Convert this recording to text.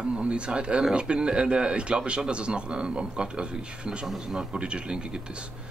Um die Zeit. Ja. Ich glaube schon, dass es noch, oh Gott, also ich finde schon, dass es noch politisch Linke gibt. Es.